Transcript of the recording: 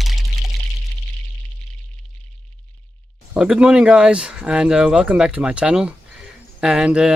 Well, good morning guys, and welcome back to my channel. And